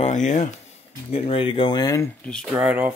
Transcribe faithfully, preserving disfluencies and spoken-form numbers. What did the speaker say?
Uh, yeah, I'm getting ready to go in. Just dry it off.